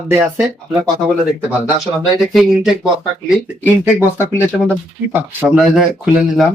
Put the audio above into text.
দেয়া আছে, আপনারা কথা বলে দেখতে পারেন। আসলে আমরা এটাকে ইনটেক বস্তা খুলি, ইনটেক বস্তা খুললে এটার মধ্যে কি পাচ্ছি আমরা এই যে খুলে নিলাম।